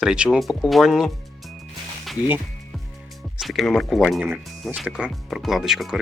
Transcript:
Тричевому пакуванні і з такими маркуваннями. Ось така прокладочка.